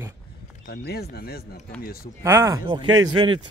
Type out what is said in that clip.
Pa ne zna, ne zna, to mi je super. А, океј, извинite.